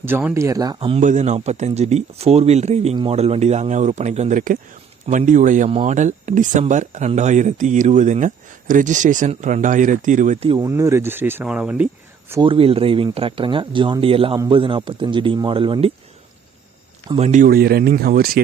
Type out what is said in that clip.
ஜாண்டியரில் 5045D 4 wheel driving model வண்டி தாங்க விற்பனைக்கு வந்திருக்கு. வண்டியுடைய மாடல் டிசம்பர் 2020ங்க. ரெஜிஸ்ட்ரேஷன் 2021 ரெஜிஸ்ட்ரேஷனான வண்டி. 4 வீல் டிரைவிங் டிராக்டருங்க. ஜாண்டியரில் 5045D model வண்டி. வண்டியுடைய ரன்னிங் ஹவர்ஸ்.